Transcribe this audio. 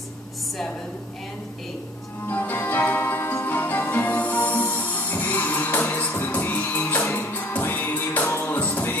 7, and 8. Hey, Mr. DJ, when you gonna spin?